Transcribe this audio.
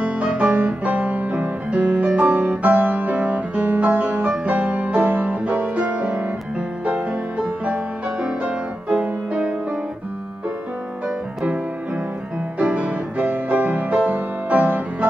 (no speech)